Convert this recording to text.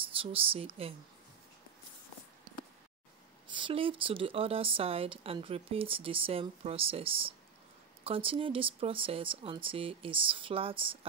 2 cm. Flip to the other side and repeat the same process. Continue this process until it's flat.